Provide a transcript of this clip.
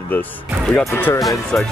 This. We got the turn in section.